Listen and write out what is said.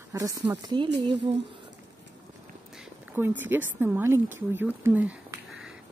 Рассмотрели его. Такой интересный, маленький, уютный.